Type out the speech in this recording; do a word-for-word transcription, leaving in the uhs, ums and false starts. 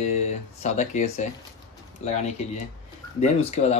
सादा केस है लगाने के लिए। Then उसके बाद।